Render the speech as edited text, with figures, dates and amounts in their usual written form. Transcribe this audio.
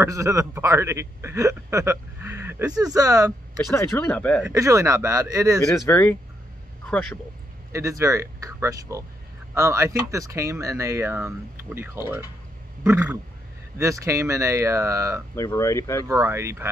To the party. This is It's not. It's really not bad. It's really not bad. It is. It is very crushable. It is very crushable. I think this came in a what do you call it? This came in a like a variety pack. Variety pack.